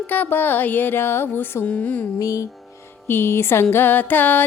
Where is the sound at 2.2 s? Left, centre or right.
Left.